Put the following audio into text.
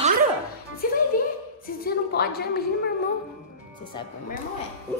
Para! Você vai ver. Se você não pode, já imagina meu irmão. Você sabe como meu irmão é.